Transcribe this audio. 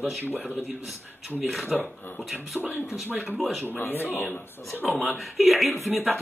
شي واحد غادي يلبس tenue خضر وتحبسوا، ما يمكنش، ما يقبلوهاش هما نهائيا. C'est normal، هي غير في نطاق.